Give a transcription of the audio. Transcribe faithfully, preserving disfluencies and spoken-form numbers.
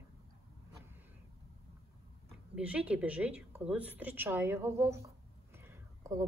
Біжить і біжить, коли зустрічає його вовк. Коло